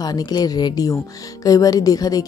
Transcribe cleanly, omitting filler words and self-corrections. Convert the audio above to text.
खाने के लिए रेडी हों। कई बार देखा देखी।